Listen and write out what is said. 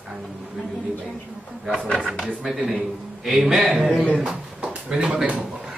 And we will live by it. We ask all this in Jesus' mighty name. Amen. Amen. Pwede ba tayo po?